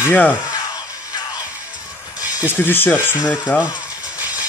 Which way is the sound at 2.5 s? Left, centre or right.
Left.